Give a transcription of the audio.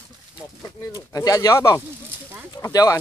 មកព្រឹកនេះ អញ្ចឹងយកបងអត់យក។